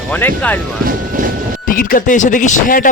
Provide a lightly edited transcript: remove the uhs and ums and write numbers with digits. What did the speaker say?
অনেক কাজ মা। টিকিট কাটতে এসে দেখি সেটা।